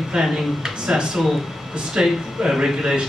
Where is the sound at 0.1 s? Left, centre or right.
Centre.